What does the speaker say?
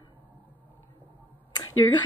有一个。